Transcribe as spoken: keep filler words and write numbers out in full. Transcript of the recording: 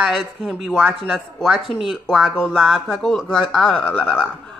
Guys can be watching us, watching me while I go live. I go, uh, uh, uh, uh,